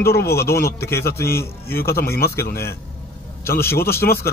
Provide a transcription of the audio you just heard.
泥棒がどうのって警察に言う方もいますけどね、ちゃんと仕事してますから。